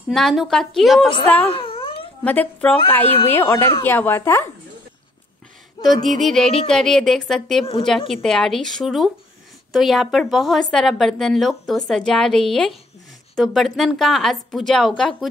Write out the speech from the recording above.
नानू का क्यूट सा मतलब फ्रॉक आई हुई है, ऑर्डर किया हुआ था, तो दीदी रेडी कर रही है, देख सकते हैं पूजा की तैयारी शुरू। तो यहाँ पर बहुत सारा बर्तन लोग तो सजा रही है, तो बर्तन का आज पूजा होगा। कुछ।